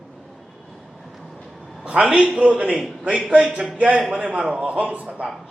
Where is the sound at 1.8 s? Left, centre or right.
Right.